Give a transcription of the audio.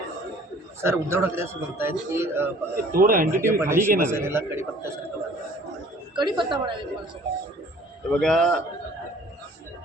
Sir, Uddhav Thackeray असं म्हणतायत की थोडं NDTV खाली घेणार आहे. शिवसेनेला कडीपत्त्यासारखं बांधलं. कढीपत्ता म्हणाले तुम्हाला. हे बघा.